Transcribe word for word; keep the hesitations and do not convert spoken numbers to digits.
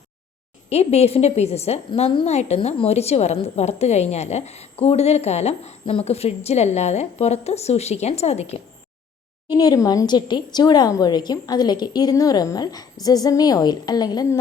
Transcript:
ഈ ബീഫിന്റെ പീസസ് നന്നായിട്ടൊന്ന് മൊരിച്ച് വറന്ന് വറുത്ത് കഴിഞ്ഞാൽ കൂടുതൽ കാലം നമുക്ക് ഫ്രിഡ്ജിലല്ലാതെ പുറത്ത് സൂക്ഷിക്കാൻ സാധിക്കും. ഇനി ഒരു മൺചട്ടി ചൂടാകുമ്പോഴേക്കും അതിലേക്ക് ഇരുന്നൂറ് M L sesame oil അല്ലെങ്കിൽ.